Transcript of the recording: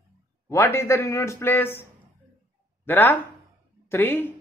What is there in units place? There are 3